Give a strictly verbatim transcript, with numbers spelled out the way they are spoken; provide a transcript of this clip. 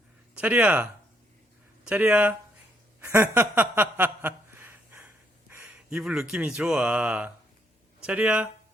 체리야, 체리야. 이불 느낌이 좋아. 체리야.